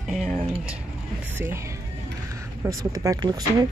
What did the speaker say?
And let's see, that's what the back looks like.